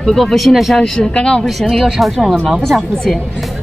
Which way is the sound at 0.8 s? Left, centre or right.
Centre.